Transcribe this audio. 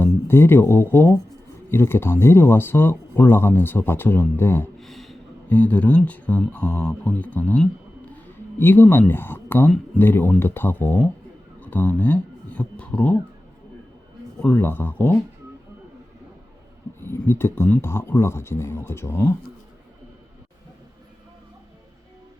내려오고 이렇게 다 내려와서 올라가면서 받쳐줬는데, 얘들은 지금 보니까는 이것만 약간 내려온 듯하고, 그 다음에 옆으로 올라가고 밑에 거는 다 올라가지네요. 그죠?